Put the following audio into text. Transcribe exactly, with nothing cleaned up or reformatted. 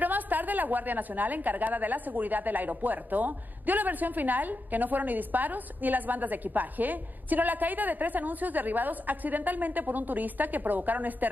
Pero más tarde la Guardia Nacional, encargada de la seguridad del aeropuerto, dio la versión final, que no fueron ni disparos ni las bandas de equipaje, sino la caída de tres anuncios derribados accidentalmente por un turista que provocaron este